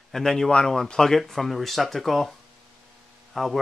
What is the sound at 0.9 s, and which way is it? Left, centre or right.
Speech, centre.